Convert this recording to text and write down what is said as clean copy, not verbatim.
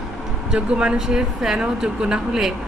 যোগ্য মানুষের ফ্যানও যোগ্য না হলে।